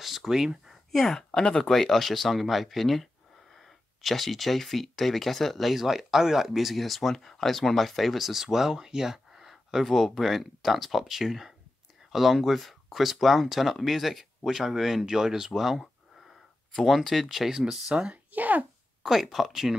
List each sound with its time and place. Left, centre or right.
0.0 s a sound: centre
0.9 s speech: centre
16.7 s speech: centre
18.1 s speech: right
19.0 s speech: right